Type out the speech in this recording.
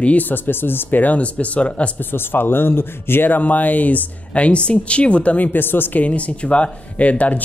Isso, as pessoas esperando, as pessoas falando, gera mais incentivo também, pessoas querendo incentivar, dar